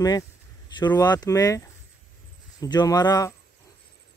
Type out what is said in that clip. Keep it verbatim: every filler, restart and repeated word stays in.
में शुरुआत में जो हमारा।